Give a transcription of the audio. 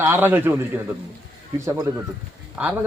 ആറെണ്ണം കഴിച്ച് വന്നിരിക്കുന്നുണ്ടെന്ന് തിരിച്ചങ്ങോട്ടും ഇങ്ങോട്ടും ആറെണ്ണം.